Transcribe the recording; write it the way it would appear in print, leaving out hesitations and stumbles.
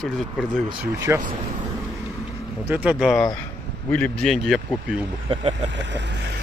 Что ли, тут продаются и участок? Вот это да. Были бы деньги, я бы купил бы.